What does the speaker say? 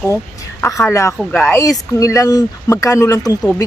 Akala ko guys, kung ilang magkano lang tong tubig.